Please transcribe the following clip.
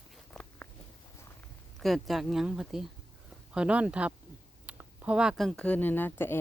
เกิดจากหยังพะติ ข่อยนอนทับ เพราะว่ากลางคืนเนี่ยนะจะแอบ